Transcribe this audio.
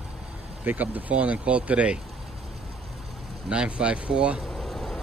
Pick up the phone and call today. 954.